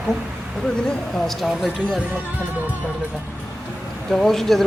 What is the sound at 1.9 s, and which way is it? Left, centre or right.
Speech, centre.